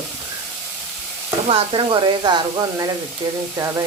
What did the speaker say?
പാത്രം കുറേ കാർഗോ ഇന്നലെ കിട്ടിയത്. ഇൻഷാ.